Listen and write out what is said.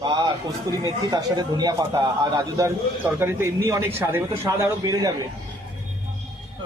বা কস্তুরি মেথি, তার সাথে ধনিয়া পাতা, আর রাজুদার তরকারি তো এমনি অনেক স্বাদ, এবার তো স্বাদ আরো বেড়ে যাবে।